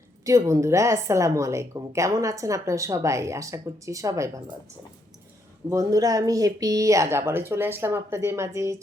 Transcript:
প্রিয় বন্ধুরা, আসসালামু আলাইকুম। কেমন আছেন আপনারা সবাই? আশা করছি সবাই ভালো আছেন। বন্ধুরা, আমি হ্যাপি আজ আবারও চলে আসলাম আপনাদের মাঝে।